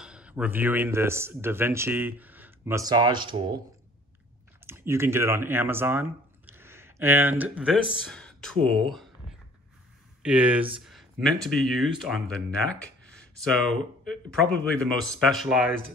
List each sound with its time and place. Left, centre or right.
0.0 s speech: centre
4.6 s speech: centre
10.9 s speech: centre